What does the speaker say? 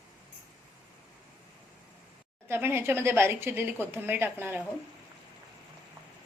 आता आपण ह्याच्यामध्ये बारीक चिरलेली कोथिंबीर टाकणार आहोत.